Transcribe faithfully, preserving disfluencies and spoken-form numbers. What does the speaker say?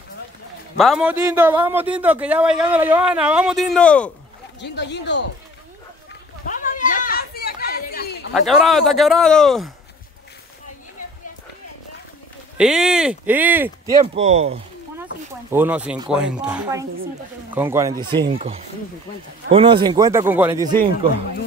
Vamos, Dindo, vamos, Dindo, que ya va llegando la Joana. Vamos, Dindo. Yindo, Yindo. Vamos, ya casi, ya casi. Está quebrado, está quebrado. Y, y, tiempo. uno cincuenta. uno cincuenta. Con cuarenta y cinco. uno cincuenta con cuarenta y cinco.